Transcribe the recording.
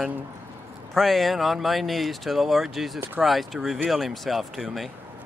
Praying on my knees to the Lord Jesus Christ to reveal himself to me.